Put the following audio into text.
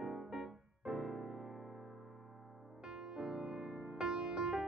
(no speech)